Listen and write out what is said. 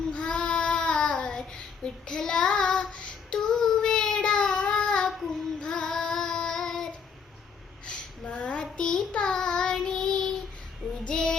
कुंभार, विठ्ठला तू वेडा कुंभार. माती पाणी उजे.